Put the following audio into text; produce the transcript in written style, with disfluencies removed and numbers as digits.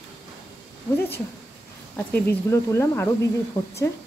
বুঝেছো? আজকে বীজগুলো তুললাম, আরও বীজ হচ্ছে।